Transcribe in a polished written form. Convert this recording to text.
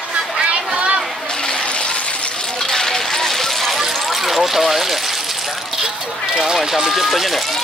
អូទៅហើយនេះចាមកចាំទៅទៀតទិញនេះ។